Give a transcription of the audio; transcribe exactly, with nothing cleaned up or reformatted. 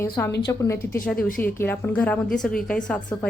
स्वामींच्या पुण्यतिथीच्या दिवशी देखील आपण घरामध्ये सगळी काही साफसफाई.